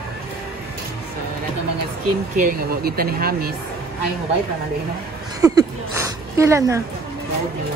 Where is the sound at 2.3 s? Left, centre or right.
Right.